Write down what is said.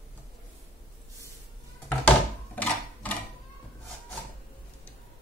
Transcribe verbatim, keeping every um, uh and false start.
(no speech)